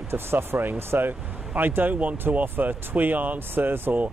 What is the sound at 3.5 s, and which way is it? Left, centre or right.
Speech, right.